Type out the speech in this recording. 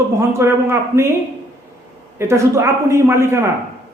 বহন করে এবং আপনি এটা শুধু আপনি মালিকানা।